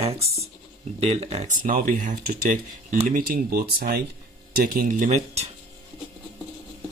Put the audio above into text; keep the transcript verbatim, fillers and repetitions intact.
X del x. Now we have to take limiting both side, taking limit.